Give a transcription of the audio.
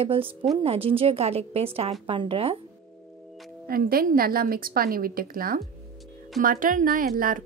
Table spoon நான் ginger garlic paste add பண்ணுறேன். And then நல்லா மிக்ஸ் பண்ணி விட்டுக்கலாம். மட்டன்னா எல்லாருக்கும்.